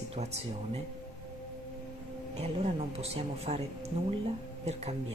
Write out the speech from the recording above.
Situazione e allora non possiamo fare nulla per cambiare.